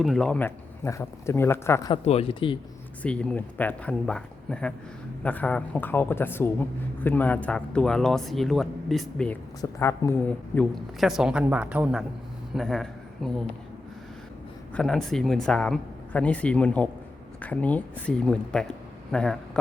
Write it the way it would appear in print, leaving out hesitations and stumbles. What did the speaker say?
รุ่นล้อแม็กนะครับ จะมีราคาค่าตัวอยู่ที่ 48,000 บาทนะฮะ ราคาของเขาก็จะสูงขึ้นมาจากตัวล้อซีลวดดิสเบรกสตาร์ทมืออยู่แค่ 2,000 บาทเท่านั้นนะฮะ นี่ คันนั้น 43,000 คันนี้ 46,000 คันนี้ 48,000นะฮะ